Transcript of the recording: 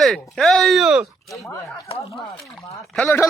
এই ও। ঠেলো ঠেলো।